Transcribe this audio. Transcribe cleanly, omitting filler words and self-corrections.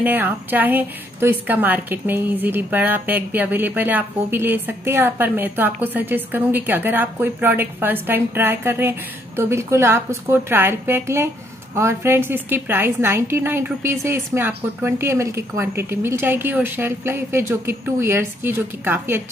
आप चाहें तो इसका मार्केट में इजीली बड़ा पैक भी अवेलेबल है, आप वो भी ले सकते हैं। पर मैं तो आपको सजेस्ट करूंगी कि अगर आप कोई product first time try कर रहे हैं तो बिल्कुल आप उसको ट्रायल पैक लें। और फ्रेंड्स, इसकी प्राइस 99 रुपीज़ है। इसमें आपको 20 ml की क्वांटिटी मिल जाएगी और शेल्फ लाइफ है जो कि 2 इयर्स की, जो कि काफ़ी अच्छी।